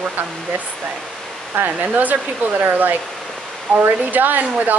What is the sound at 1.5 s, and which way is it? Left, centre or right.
Speech, right.